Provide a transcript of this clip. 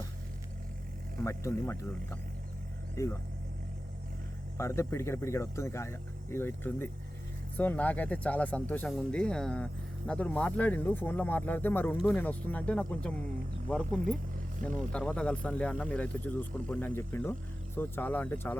మట్టి ఉంది, మట్టి చూద్దాం. ఇగో పడితే పిడికెడు పిడికెడు వస్తుంది కాయ. ఇగో ఇట్లుంది. సో నాకైతే చాలా సంతోషంగా ఉంది. నాతో మాట్లాడిండు ఫోన్లో మాట్లాడితే, మరి ఉండు నేను వస్తున్నా అంటే నాకు కొంచెం వర్క్ ఉంది, నేను తర్వాత కలుస్తానులే అన్న, మీరైతే వచ్చి చూసుకొని పోండి అని చెప్పిండు. సో చాలా అంటే చాలా.